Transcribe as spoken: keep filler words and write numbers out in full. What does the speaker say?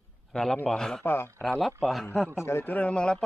Dah lapar. Dah lapar. Dah lapar. Sekali turun memang lapar.